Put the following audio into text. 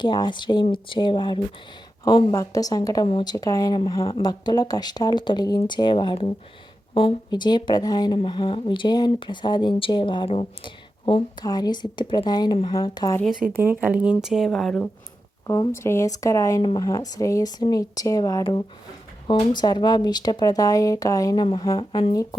ఆశ్రయం ఇచ్చేవాడు. ఓం భక్త సంకట మోచకాయ నమః. భక్తుల కష్టాలు తొలగించేవాడు. ఓం విజయప్రదాయ నమః. విజయాన్ని ప్రసాదించేవాడు. ఓం కార్యసిద్ధిప్రదాయ నమః. కార్యసిద్ధిని కలిగించేవాడు. ఓం శ్రేయస్కరాయ నమః. శ్రేయస్సును ఇచ్చేవాడు. ఓం సర్వాభీష్టప్రదాయకాయ నమః. అన్ని.